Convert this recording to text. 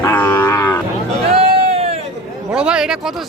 বড় ভাই, এটা কত?